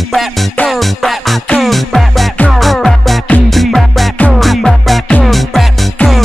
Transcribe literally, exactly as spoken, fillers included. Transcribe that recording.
Rap, rap, rap, rap, rap, rap, rap, rap, rap, rap.